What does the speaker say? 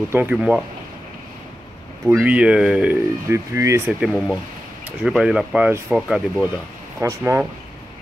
Autant que moi, pour lui depuis un certain moment. Je vais parler de la page 4K de Borda. Franchement,